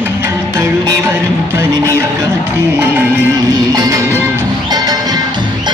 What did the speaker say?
തഴുകി വരും പനിനീർക്കാറ്റേ.